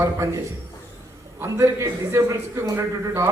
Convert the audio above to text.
పనిచేసి అందరికీ డిజేబుల్స్కి ఉన్నటువంటి.